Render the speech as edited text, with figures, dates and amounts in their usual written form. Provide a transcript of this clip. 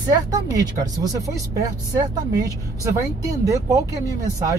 Certamente, cara, se você for esperto, certamente você vai entender qual que é a minha mensagem.